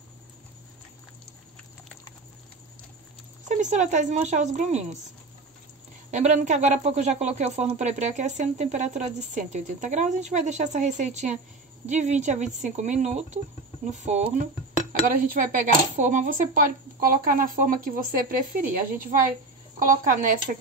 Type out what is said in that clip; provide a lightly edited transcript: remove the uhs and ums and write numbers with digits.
Você mistura até desmanchar os gruminhos. Lembrando que agora há pouco eu já coloquei o forno para pré-aquecendo, temperatura de 180 graus. A gente vai deixar essa receitinha de 20 a 25 minutos no forno. Agora a gente vai pegar a forma, você pode colocar na forma que você preferir. A gente vai colocar nessa.